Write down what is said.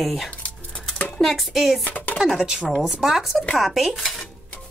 Next is another Trolls box with Poppy.